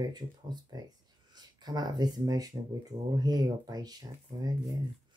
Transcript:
Spiritual prospects. Come out of this emotional withdrawal. Heal your base chakra, yeah.